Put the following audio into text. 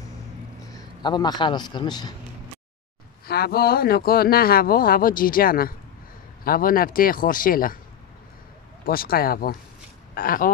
Hava me xelas kir mişe. Hava noko ne hava, hava cîcana. Hava nebtê xorşêla. Başqa hava.